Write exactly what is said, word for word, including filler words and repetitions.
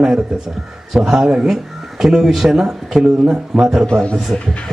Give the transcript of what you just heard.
ಇರುತ್ತೆ sir. So ಹಾಗಾಗಿ ಕೆಲವು ವಿಷಯನ ಕೆಲವನ್ನ ಮಾತಾಡಬಾರ್ದು ಸರ್.